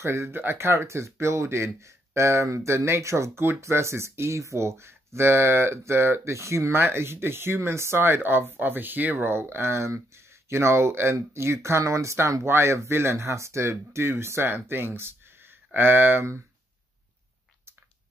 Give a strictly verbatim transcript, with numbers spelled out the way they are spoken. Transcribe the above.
A character's building, um, the nature of good versus evil, the the the human the human side of, of a hero, um, you know, and you kind of understand why a villain has to do certain things. Um,